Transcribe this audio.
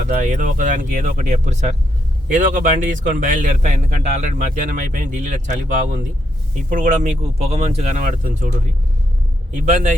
ఏదో ఒకదానికి ఏదో ఒకటి చెప్పురు సార్. ఏదో ఒక బండి తీసుకొని బయలుదేరుతా, ఎందుకంటే ఆల్రెడీ మధ్యాహ్నం అయిపోయింది, ఢిల్లీలో చలి బాగుంది. ఇప్పుడు కూడా మీకు పొగమంచు కనబడుతుంది చూడుర్రి. ఇబ్బంది.